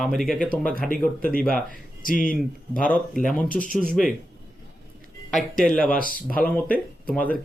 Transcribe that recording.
আমেরিকাকে তোমরা ঘাঁটি করতে দিবা, চীন ভারত লেমন চুষ চুষবে? আইট্টা বাস ভালো মতে তোমাদের।